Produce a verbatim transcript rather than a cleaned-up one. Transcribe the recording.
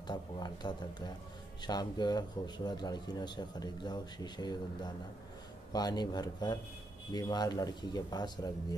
पुकारता थक गया। शाम के वक्त खूबसूरत लड़की ने उसे खरीद लिया और शीशे के गुलदाना पानी भरकर बीमार लड़की के पास रख दिया।